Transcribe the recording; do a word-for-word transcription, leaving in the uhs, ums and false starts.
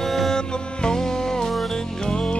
The morning.